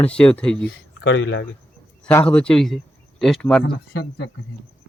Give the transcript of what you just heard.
સેવ થઈ ગઈ. કડવી લાગે. શાક તો ચેવી છે, ટેસ્ટ માર. Check check.